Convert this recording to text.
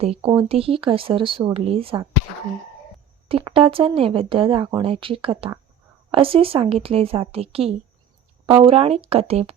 कोणतीही कसर सोडली जात नाही. तिखटाचा नैवेद्य दाखवण्याची कथा. असे सांगितले जाते की पौराणिक कथे.